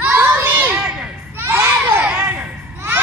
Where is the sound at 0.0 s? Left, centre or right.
Right.